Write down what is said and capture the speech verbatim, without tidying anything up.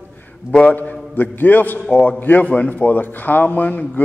But the gifts are given for the common good.